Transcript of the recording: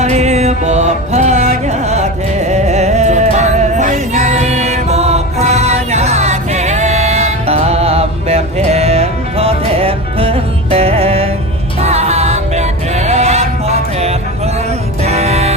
บอกพญาแถ ไฟใหญ่บอกพญาแถ ตามแบบแผนพ่อแทนเพิ่นแต่ง ตามแบบแผนพ่อแทนเพิ่นแต่